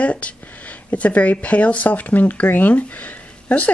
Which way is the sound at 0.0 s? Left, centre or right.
Left.